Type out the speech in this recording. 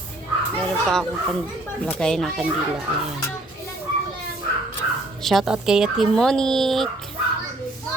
Meron pa akong lagay ng kandila. Ayan. Shout out kay Ate Monique.